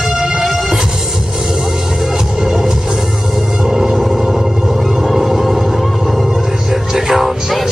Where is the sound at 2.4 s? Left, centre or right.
Centre.